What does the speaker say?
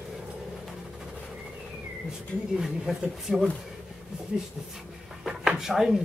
Die Spiegel, die Reflexion des Lichtes. Im Schein.